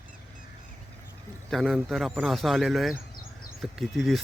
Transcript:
त्यानंतर आपण असं आलेलो आहे तर किती दिस.